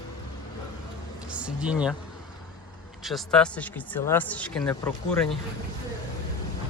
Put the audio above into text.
Сидіння чистесечки, цілесечки, не прокурені.